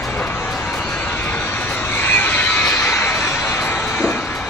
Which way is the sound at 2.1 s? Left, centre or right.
Left.